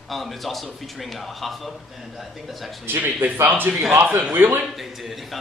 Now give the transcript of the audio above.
It's also featuring Hoffa, and I think that's actually... Jimmy, they found Jimmy Hoffa in Wheeling? They did. They found